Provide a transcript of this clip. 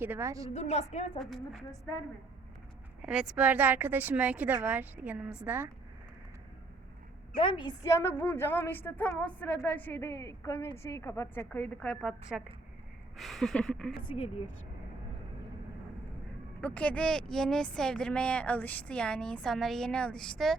Kedi var. Dur dur, maskemi takayım, dur gösterme. Evet, bu arada arkadaşım Öykü de var yanımızda. Ben bir isyanda bulunacağım ama işte tam o sırada şeyde komedi şeyi kapatacak, kaydı kapatacak. Nasıl geliyor? Bu kedi yeni sevdirmeye alıştı, yani insanlara yeni alıştı.